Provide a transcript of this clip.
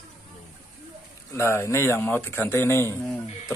Nah, ini yang mau diganti ini.